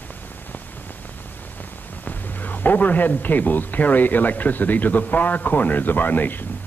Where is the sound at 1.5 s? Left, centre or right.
Left.